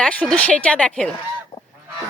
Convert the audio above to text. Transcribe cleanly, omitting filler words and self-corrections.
শুধু সেইটা দেখেন।